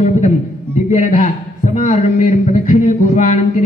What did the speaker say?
దివ్యరథ సమారుణం maroon ప్రదక్షిణే కుర్వాణం.